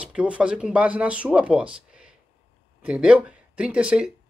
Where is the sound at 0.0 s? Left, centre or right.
Centre.